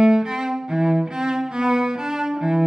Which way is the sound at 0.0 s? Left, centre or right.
Centre.